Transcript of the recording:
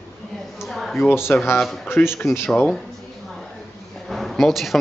You also have cruise control, multifunction.